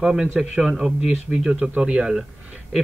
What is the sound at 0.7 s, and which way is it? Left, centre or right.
A man's voice, right.